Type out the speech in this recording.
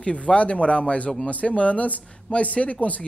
Que vai demorar mais algumas semanas, mas se ele conseguir